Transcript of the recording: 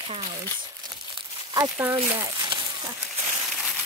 Cows. I found that.